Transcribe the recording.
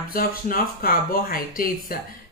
Absorption of carbohydrates.